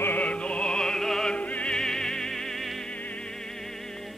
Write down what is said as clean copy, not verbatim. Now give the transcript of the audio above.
Dans la nuit.